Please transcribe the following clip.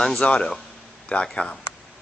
LenzAuto.com.